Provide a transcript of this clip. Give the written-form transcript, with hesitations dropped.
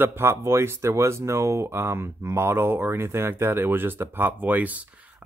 The pop voice, there was no model or anything like that. It was just a pop voice.